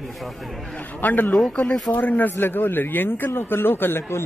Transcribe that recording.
ಅಂಡ local foreigners ಲೆಕ್ಕ ಉಲ್ಲೆರ್, ಎಂಕ local local ಲೆಕ್ಕ.